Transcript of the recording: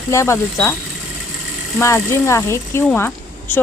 आतल्या बाजूचा मार्जिन आहे किंवा.